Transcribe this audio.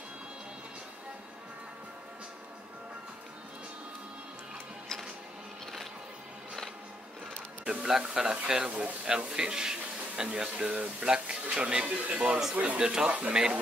The black falafel with hellfish, and you have the black turnip balls at the top made